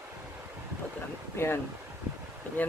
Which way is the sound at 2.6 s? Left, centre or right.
Left.